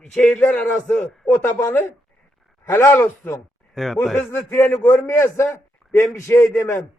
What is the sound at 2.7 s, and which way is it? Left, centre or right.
Speech, left.